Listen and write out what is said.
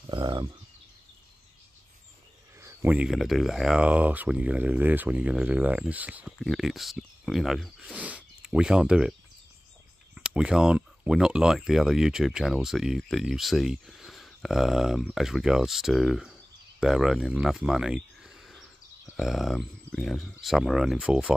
When you're going to do the house, when you're going to do this, when you're going to do that. And it's, you know, we can't do it. We can't, we're not like the other YouTube channels that you see, as regards to they're earning enough money. You know, some are earning 4,000 or